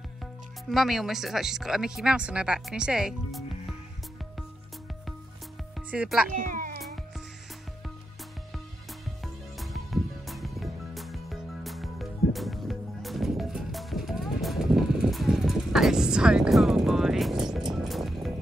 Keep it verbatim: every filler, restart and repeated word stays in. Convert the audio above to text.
Mummy almost looks like she's got a Mickey Mouse on her back. Can you see? See the black? Yeah. That is so cool, boys.